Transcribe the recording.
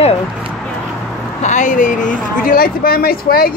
Hi, ladies. Would you like to buy my swag?